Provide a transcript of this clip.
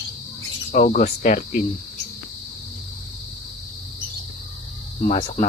August 13. Pumasok na.